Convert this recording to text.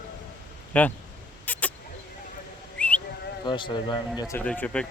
Gel. Arkadaşlar İbrahim'in getirdiği köpek.